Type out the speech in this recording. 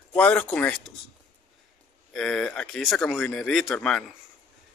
Cuadros con estos. Aquí sacamos dinerito, hermano.